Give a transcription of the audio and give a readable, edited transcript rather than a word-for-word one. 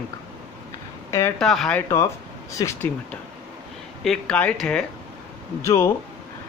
At a height of 60 meter. एक kite है जो।